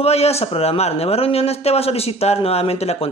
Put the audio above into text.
Vayas a programar nuevas reuniones, te va a solicitar nuevamente la contraseña.